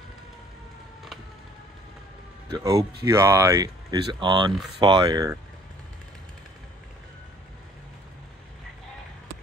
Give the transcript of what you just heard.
The OPI is on fire.